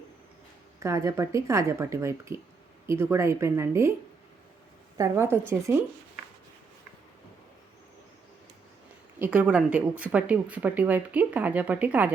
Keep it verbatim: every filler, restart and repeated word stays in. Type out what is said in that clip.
కాజా పట్టి కాజా పట్టి వైపుకి. ఇది కూడా అయిపోయిందండి. తర్వాత వచ్చేసి ఇక్కడ కూడా అంతే, ఉక్సు పట్టి ఉక్సు పట్టి వైపుకి, కాజా పట్టి కాజా.